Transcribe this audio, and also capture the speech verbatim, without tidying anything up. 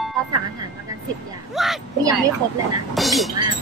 เราสั่งอาหารมากันสิบอย่างนี่ยังไม่ครบเลยนะหิวมาก